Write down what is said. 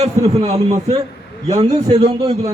Sınıfına alınması, yangın sezonunda uygulanan